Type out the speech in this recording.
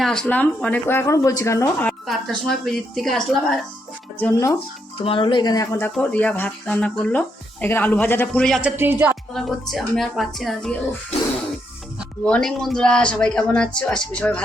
আসলাম অনেক, এখন বলছি কেন, আর 8টার সময় পিজির থেকে আসলাম। আর তার জন্য তোমার হলো এখানে এখন দেখো রিয়া ভাত রান্না করলো, এখানে আলু ভাজাটা পুড়ে যাচ্ছে, তুই রান্না করছে, আমি আর পাচ্ছি না আজকে। উফ। মর্নিং বন্ধুরা, সবাই কেমন আছো? আশা করি সবাই ভালো।